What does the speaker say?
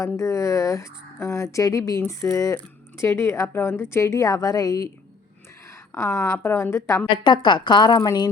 வந்து செடி பீன்ஸு செடி, அப்புறம் வந்து செடி அவரை, அப்புறம் வந்து தட்டக்காய் காராமணின்னு.